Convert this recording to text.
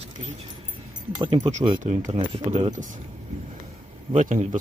Кажіть. Потім почуєте в інтернеті, подивитесь. Витягніть без.